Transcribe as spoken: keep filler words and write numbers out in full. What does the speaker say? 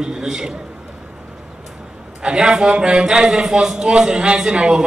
In the nation. I therefore prioritize efforts towards enhancing our.